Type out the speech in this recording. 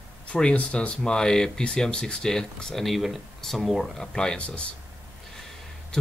For instance, my PCM60X and even some more appliances. To